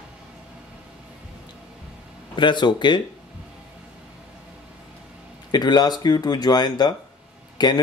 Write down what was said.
Press OK. It will ask you to join the Canary.